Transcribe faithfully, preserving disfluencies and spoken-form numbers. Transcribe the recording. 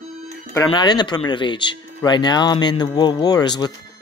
But I'm not in the primitive age. Right now I'm in the World Wars with